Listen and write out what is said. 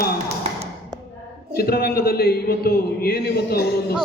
ಚಿತ್ರರಂಗದಲ್ಲಿ ಇವತ್ತು ಏನಿವತ್ತು ಅವರೊಂದು.